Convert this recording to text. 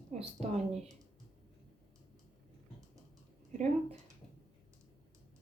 Останній ряд.